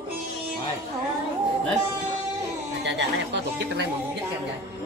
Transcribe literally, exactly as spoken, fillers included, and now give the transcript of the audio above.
Rồi. Đấy. Chà chà, em có tuột dít trong đây, một dít em vậy.